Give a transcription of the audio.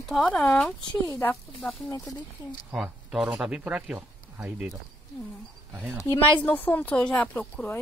Torão, tio, da pimenta biquinho. Ó, o torão tá bem por aqui, ó. A raiz dele, ó. Tá vendo? E mais no fundo, tu já procurou?